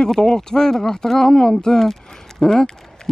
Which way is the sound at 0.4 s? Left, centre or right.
Centre.